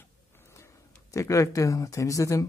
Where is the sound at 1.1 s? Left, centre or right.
Left.